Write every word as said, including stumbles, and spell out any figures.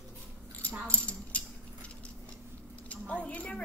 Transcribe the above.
Thousand. Oh, you never.